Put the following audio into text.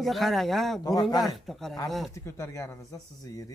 Qarang, ha, burungi arxivni qarang. Arxivni ko'targanimizda sizni yeringiz.